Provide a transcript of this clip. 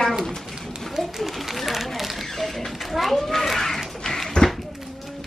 Why?